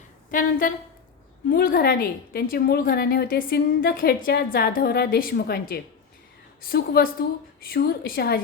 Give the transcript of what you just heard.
त्यानंतर मूळ घराणे, त्यांचे मूळ घराणे होते सिंदखेडच्या जाधवराव देशमुखांचे. सुखवस्तू शूर शहाजी.